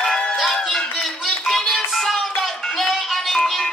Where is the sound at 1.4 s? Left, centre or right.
Centre.